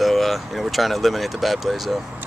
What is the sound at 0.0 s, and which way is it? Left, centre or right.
Speech, centre.